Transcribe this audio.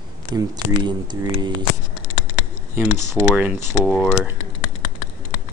M3 N3, M4 N4.